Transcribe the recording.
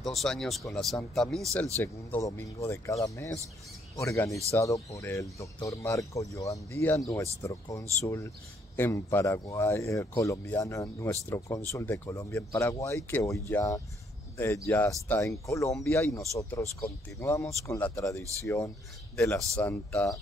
2 años con la Santa Misa, el segundo domingo de cada mes, organizado por el doctor Marco Joan Díaz, nuestro cónsul en Paraguay, colombiano, nuestro cónsul de Colombia en Paraguay, que hoy ya está en Colombia, y nosotros continuamos con la tradición de la Santa